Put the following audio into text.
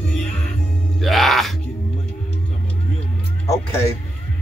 Ah. Okay.